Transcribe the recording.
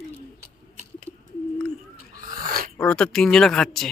ওরা তো তিনজনে খাচ্ছে।